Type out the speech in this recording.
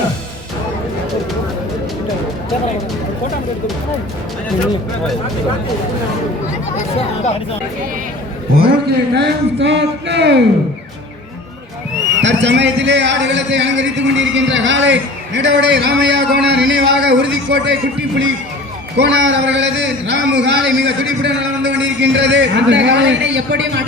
Okay, time start now. தற்சமயத்திலே ஆடுகளத்தை அலங்கரித்துக் கொண்டிருக்கின்ற காலை நெடோடை ராமையா கோனார் நினைவாக உறுதிக்கோட்டை குட்டிப்புலி கோனார் அவர்களது ராமு காலை மிக துடிப்புடன் வந்து கொண்டிருக்கின்றது. அந்த காலையினை எப்படியும்.